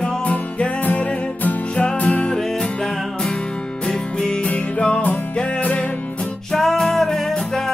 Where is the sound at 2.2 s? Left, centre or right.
Centre.